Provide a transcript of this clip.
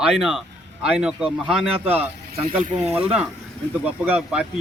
ఆయన యొక్క మహానేత సంకల్పం వలన ఇంత గొప్పగా పార్టీ.